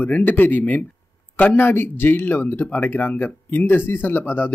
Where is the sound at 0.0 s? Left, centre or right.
Left.